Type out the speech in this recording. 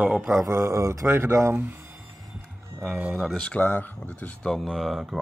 Opgave 2 gedaan. Nou, dit is klaar. Dit is dan kunnen we.